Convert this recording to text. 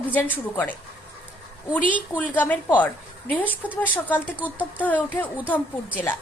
অভিযান শুরু করে। উড়ি কুলগামের পর বৃহস্পতিবার সকাল থেকে উত্তপ্ত হয়ে ওঠে উধমপুর জেলা।